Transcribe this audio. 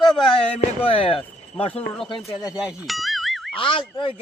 તો ભાઈ એમને કોઈ મરસું રોટલો ખાઈને પેદા થયા છે. આ.